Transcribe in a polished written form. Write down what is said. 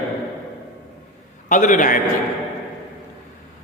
അതിലൊരായത്ത്.